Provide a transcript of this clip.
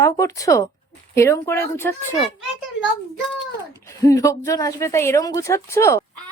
করছো, এরম করে গুছাচ্ছ? লোকজন আসবে তাই এরম গুছাচ্ছ?